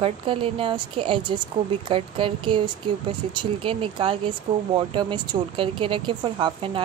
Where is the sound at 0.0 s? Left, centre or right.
Right.